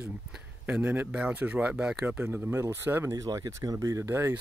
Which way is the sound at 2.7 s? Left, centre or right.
Right.